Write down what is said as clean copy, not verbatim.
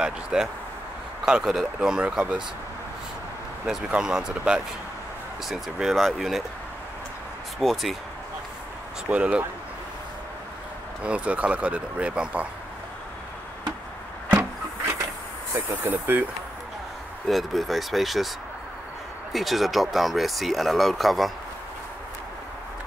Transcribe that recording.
Badges there. Colour coded door mirror covers. And as we come round to the back, distinctive rear light unit, sporty spoiler look, and also a colour coded rear bumper. Take a look in the boot. You know, the boot is very spacious. Features a drop down rear seat and a load cover.